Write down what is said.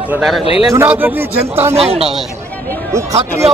જુનાગઢની જનતાને હું ખાતરી.